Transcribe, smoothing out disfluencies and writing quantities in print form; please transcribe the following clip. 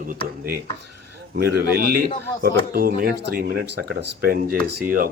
జరుగుతుంది. మీరు వెళ్ళి ఒక 2 మినిట్స్ 3 మినిట్స్ అక్కడ స్పెండ్ చేసి.